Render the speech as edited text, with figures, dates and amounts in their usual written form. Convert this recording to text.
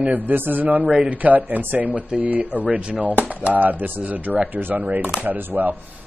This is an unrated cut, and same with the original. This is a director's unrated cut as well.